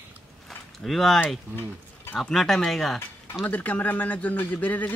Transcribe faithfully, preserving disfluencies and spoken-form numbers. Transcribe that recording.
अभी भाई अपना टाइम आएगा। আমাদের ক্যামেরাম্যানের জন্য যে বেড়ে।